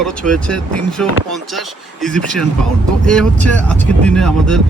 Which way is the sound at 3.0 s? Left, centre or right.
Centre.